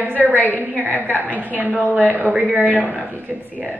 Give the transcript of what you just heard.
Are right in here. I've got my candle lit over here. I don't know if you can see it.